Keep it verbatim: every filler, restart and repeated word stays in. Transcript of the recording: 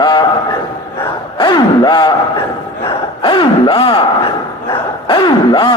আল্লাহ আল্লাহ আল্লাহ।